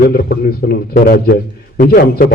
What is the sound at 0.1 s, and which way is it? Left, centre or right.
A man's voice, left.